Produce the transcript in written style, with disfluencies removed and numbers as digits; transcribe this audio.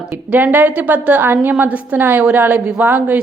2010 അന്യമതസ്ഥനായ ഒരാളെ വിവാഹം.